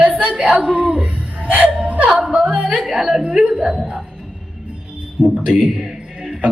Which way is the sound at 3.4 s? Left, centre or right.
Centre.